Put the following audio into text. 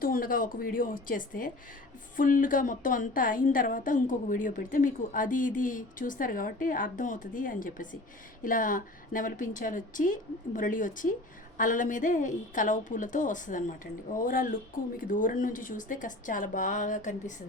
ఉండగా ఒక వీడియో వచ్చేస్తే ఫుల్గా మొత్తం అంతా అయిన తర్వాత ఇంకొక వీడియో పెడితే మీకు అది ఇది చూస్తారు కాబట్టి అర్థమవుతుంది అని చెప్పేసి. ఇలా నెమలి పించాలు వచ్చి మురళి వచ్చి అలల మీదే ఈ కలవ పూలతో వస్తుంది అనమాట అండి. ఓవరాల్ లుక్ మీకు దూరం నుంచి చూస్తే చాలా బాగా కనిపిస్తుంది.